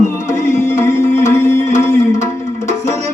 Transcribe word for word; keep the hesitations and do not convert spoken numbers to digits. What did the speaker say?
ಸರ.